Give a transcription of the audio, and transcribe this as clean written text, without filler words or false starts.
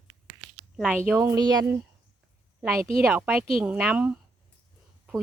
ไหลโยงเรียน ไหลตีดอกไปกิ่งน้ำ ผู้